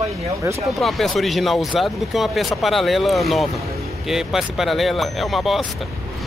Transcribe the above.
Melhor você comprar uma peça original usada do que uma peça paralela nova. Porque peça paralela é uma bosta.